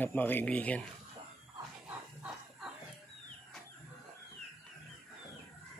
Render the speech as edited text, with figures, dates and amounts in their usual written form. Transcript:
Mga kaibigan.